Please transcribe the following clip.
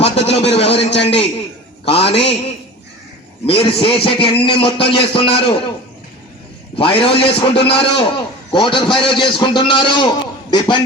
పద్ధతిలో మీరు వ్యవహరించండి. కానీ మీరు చేసేటి అన్ని మొత్తం చేస్తున్నారు, ఫైరోల్ చేసుకుంటున్నారు, క్వార్టర్ ఫైరోల్ చేసుకుంటున్నారు, డిపెండ్.